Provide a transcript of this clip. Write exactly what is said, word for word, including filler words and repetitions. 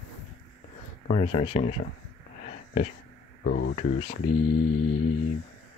Come here, sing your song. Just go to sleep.